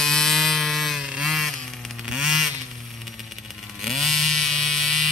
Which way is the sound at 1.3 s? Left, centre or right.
Centre.